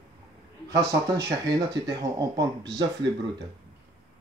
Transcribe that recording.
خاصة الشاحنات يطيحوا en panne بزاف في les bretelles.